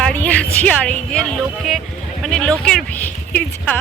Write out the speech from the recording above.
দাঁড়িয়ে আছি, আর এই যে লোকে, মানে লোকের ভিড় যা।